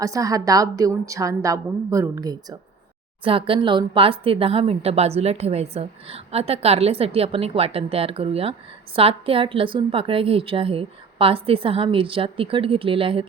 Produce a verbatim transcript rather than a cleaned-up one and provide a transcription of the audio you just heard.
असा हा दाब देऊन छान दाबून भरून घ्यायचं. झाकण लावून पाच ते दहा मिनटं बाजूला ठेवायचं. आता कारल्यासाठी आपण एक वाटण तयार करूया. सात ते आठ लसूण पाकळ्या घ्यायच्या आहे. पाच ते सहा मिरच्या तिखट घेतलेल्या आहेत.